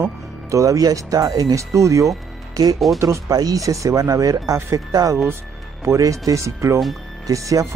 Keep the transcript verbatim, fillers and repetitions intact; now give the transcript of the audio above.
Todavía está en estudio que otros países se van a ver afectados por este ciclón que se ha